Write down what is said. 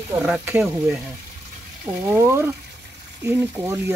रखे हुए हैं और इन कोलियर।